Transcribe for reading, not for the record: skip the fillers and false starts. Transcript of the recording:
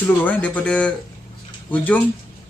Seluruh daripada ujung.